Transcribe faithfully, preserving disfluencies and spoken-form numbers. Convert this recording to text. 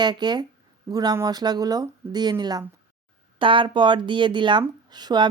একে গুঁড়া মশলাগুলো দিয়ে নিলাম। তারপর দিয়ে দিলাম সোয়া।